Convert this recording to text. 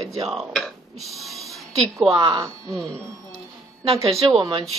叫地瓜，那可是我们去。